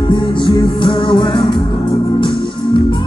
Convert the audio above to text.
Bids you farewell.